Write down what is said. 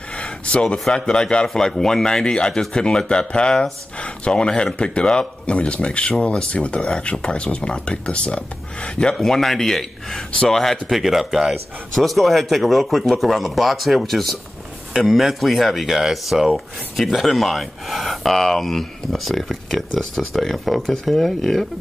So the fact that I got it for like $190, I just couldn't let that pass. So I went ahead and picked it up. Let me just make sure. Let's see what the actual price was when I picked this up. Yep, $198. So I had to pick it up, guys. So let's go ahead and take a real quick look around the box here, which is immensely heavy, guys. So keep that in mind. Let's see if we can get this to stay in focus here. Yeah.